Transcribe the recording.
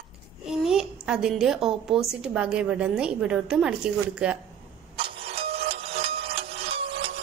ഇനി അതിന്റെ ഓപ്പോസിറ്റ് ഭാഗം ഇവിടെ നിന്ന് ഇവിടോട്ട് മടക്കി കൊടുക്കുക.